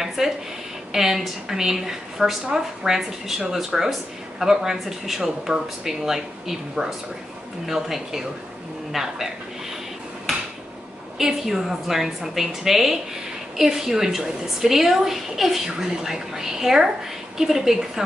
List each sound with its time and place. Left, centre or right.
0.0 s a sound: centre
0.9 s a woman's voice: centre
11.1 s a woman's voice: centre